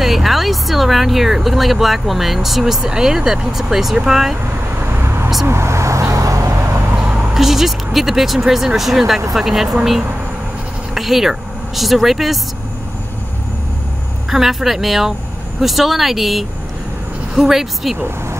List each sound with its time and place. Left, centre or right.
0.0 s speech: centre
4.9 s vehicle: right
5.5 s vehicle: right
7.3 s speech: centre
11.0 s speech: centre
14.3 s speech: centre